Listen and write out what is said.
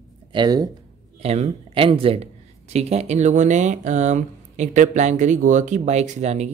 L, M and Z, ठीक है। इन लोगों ने एक ट्रिप प्लान करी गोवा की बाइक से जाने की।